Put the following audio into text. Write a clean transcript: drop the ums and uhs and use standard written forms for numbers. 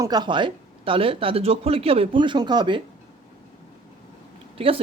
সংখ্যা হয় তাহলে তাদের যোগফল কী হবে? পূর্ণ সংখ্যা হবে, ঠিক আছে।